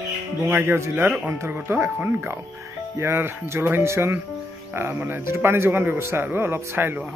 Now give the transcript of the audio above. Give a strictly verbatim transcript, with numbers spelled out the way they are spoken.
বঙাইগাঁও জিলাৰ অন্তৰ্গত এখন গাঁও। ইয়াৰ জলসিঞ্চন, মানে যিটো পানী যোগান ব্যৱস্থা আৰু অলপ চাই লোৱা।